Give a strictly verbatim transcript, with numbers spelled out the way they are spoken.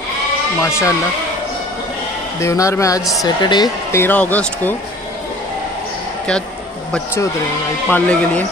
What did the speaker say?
माशाअल्लाह देवनार में आज सैटरडे तेरह अगस्त को क्या बच्चे उतरे हैं भाई पालने के लिए।